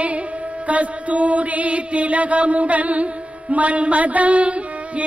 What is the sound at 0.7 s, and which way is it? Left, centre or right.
Mantra, right.